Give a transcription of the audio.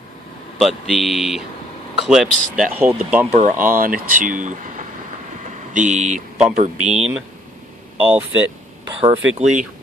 But the clips that hold the bumper on to the bumper beam all fit perfectly.